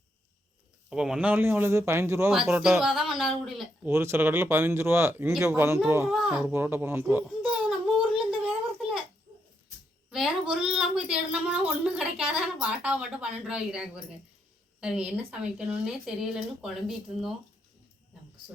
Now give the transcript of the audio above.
அப்போ மண்ணாவளியும் எவ்வளவு? 15 ரூபா ஒரு பரோட்டா. 10 ரூபா தான் மன்னார்குடியில. ஒரு சில கடையில் 15 ரூபா, இங்கே 12 ரூபா. ஒரு பரோட்டா 12 ரூபா. இந்த நம்ம ஊர்ல இந்த வியாபாரத்துல வேற பொருள் எல்லாம் போய் தேடினோம்னா ஒன்றும் கிடைக்காத. ஆனால் பரோட்டாவை மட்டும் 12 ரூபா விற்கிறாங்க பாருங்க. பாருங்க, என்ன சமைக்கணும்னே தெரியலன்னு குழம்பிட்டு இருந்தோம். நமக்கு.